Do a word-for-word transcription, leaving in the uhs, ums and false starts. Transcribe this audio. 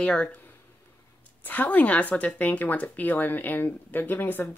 They are telling us what to think and what to feel, and, and they're giving us a